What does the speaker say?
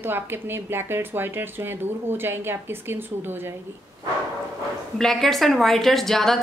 तो आपके अपने black heads white heads जो हैं दूर हो जाएंगे, आपकी स्किन सूद हो जाएगी। Black heads and white heads ज़्यादातर।